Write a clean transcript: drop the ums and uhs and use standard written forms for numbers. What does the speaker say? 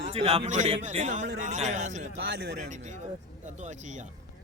കാപ്പിപ്പൊടി ഇട്ടിട്ട് നമ്മൾ റെഡി പാല് വരാണ്. എന്തോ ചെയ്യാം.